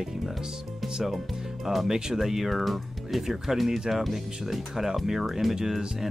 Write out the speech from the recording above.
Making this. So make sure that if you're cutting these out, making sure that you cut out mirror images and